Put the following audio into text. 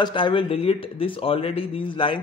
First I will delete this already these lines.